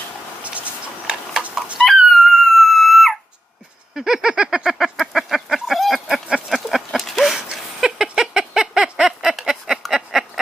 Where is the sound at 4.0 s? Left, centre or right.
Centre.